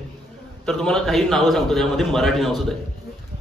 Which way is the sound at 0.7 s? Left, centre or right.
Centre.